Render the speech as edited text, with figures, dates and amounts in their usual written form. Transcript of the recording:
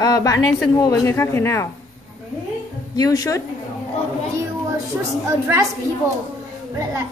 Bạn nên xưng hô với người khác thế nào? You should. You should address people. Lại là.